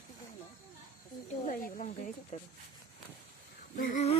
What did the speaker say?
Ulang be kita.